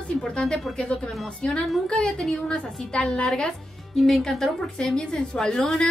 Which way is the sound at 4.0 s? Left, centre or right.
Centre.